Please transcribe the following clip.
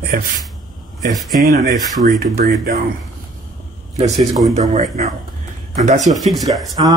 Fn and F3 to bring it down. Let's say it's going down right now. And that's your fix, guys.